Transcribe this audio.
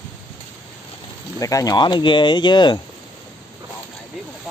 Đây cá nhỏ mới ghê chứ.